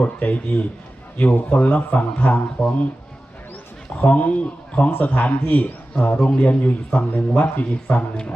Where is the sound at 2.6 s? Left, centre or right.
Left.